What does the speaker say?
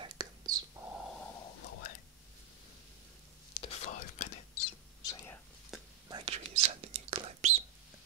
Seconds all the way to 5 minutes. So yeah, make sure you send in your clips.